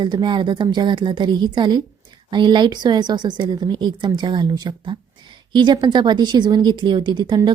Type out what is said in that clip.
तुम्ही अर्धा चमचा घातला तरीही चालेल आणि light soya sauce असेल तर तुम्ही 1 चमचा घालू शकता. ही जी आपण चपाती शिजवून घेतली होती ती थंड.